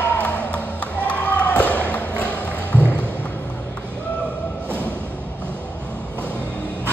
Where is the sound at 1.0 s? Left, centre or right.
Left.